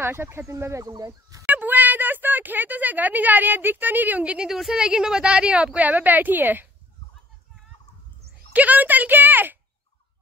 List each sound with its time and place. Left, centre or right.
0.0 s speech: right
1.4 s speech: right
4.5 s a woman's voice: centre; by 6.7 s right
8.5 s a sound: right